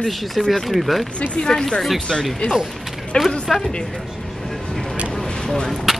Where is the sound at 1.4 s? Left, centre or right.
Centre.